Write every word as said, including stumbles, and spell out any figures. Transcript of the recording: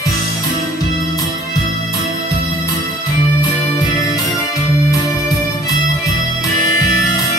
(no speech)